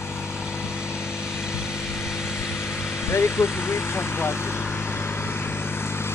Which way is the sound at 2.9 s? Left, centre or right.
Left.